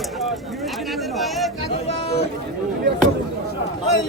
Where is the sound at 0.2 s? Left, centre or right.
Centre.